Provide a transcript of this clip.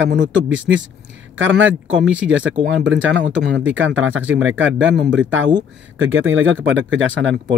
Menutup bisnis karena Komisi Jasa Keuangan berencana untuk menghentikan transaksi mereka dan memberitahu kegiatan ilegal kepada kejaksaan dan kepolisian.